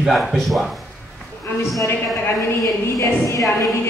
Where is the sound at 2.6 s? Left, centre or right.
Left.